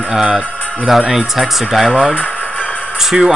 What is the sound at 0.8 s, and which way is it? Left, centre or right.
Speech, centre.